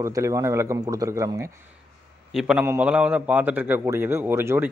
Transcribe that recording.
ஒரு தெளிவான விளக்கம் கொடுத்துருக்குறோமுங்க. இப்போ நம்ம முதலாவதாக பார்த்துட்டு இருக்கக்கூடியது ஒரு ஜோடி.